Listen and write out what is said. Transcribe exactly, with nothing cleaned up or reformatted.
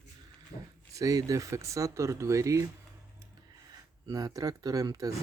Це йде фіксатор двері на трактор М Т З.